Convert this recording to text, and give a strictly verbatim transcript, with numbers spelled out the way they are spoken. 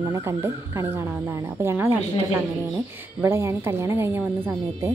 തന്നെ കണ്ട് കണി കാണാവുന്നതാണ്. അപ്പോൾ ഞങ്ങളുടെ നാട്ടിലൊക്കെ അങ്ങനെയാണ്. ഇവിടെ ഞാൻ കല്യാണം കഴിഞ്ഞ് വന്ന സമയത്ത്.